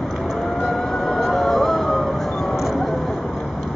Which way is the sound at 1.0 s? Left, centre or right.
Centre.